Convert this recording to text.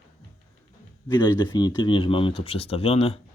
Widać definitywnie, że mamy to przestawione.